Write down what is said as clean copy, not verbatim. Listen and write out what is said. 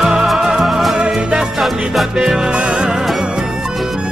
Ai, desta vida peão.